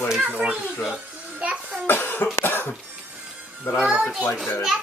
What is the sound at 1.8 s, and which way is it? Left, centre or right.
Cough, left.